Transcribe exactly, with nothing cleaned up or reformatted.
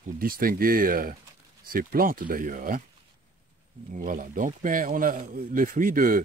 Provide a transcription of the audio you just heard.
Pour distinguer euh, ces plantes d'ailleurs. Hein. Voilà, donc, mais on a les fruits de,